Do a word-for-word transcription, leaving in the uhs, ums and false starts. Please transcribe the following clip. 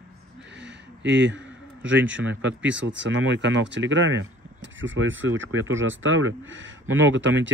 И женщины, подписываться на мой канал в Телеграме. Всю свою ссылочку я тоже оставлю. Много там интересного.